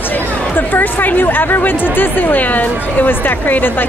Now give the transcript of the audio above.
The first time you ever went to Disneyland, it was decorated like